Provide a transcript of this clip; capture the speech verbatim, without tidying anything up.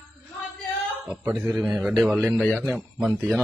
අප්පට සිරි මේ වැඩේ වල්ලෙන්න යන්නේ මං තියනවා.